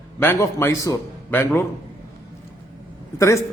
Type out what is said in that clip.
Bank of Mysore Bangalore. ഇത്രയും.